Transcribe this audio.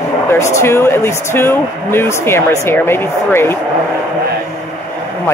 There's two, at least two news cameras here, maybe three. Oh my